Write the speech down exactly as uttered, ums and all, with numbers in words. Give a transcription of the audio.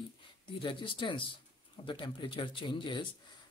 The resistance of the temperature changes.